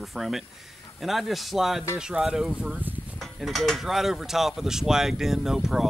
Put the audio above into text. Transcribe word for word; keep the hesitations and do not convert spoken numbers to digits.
From it. And I just slide this right over, and it goes right over top of the swag den, no problem.